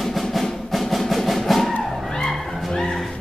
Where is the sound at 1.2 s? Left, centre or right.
Centre.